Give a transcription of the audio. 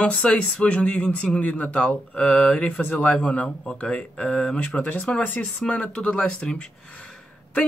Não sei se hoje, no dia 25, no dia de Natal, irei fazer live ou não, ok? Mas pronto, esta semana vai ser a semana toda de live streams. Tenho